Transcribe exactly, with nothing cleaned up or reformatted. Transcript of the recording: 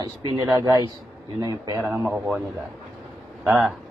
Spin nila guys, yun na yung pera na makukuha nila. Tara.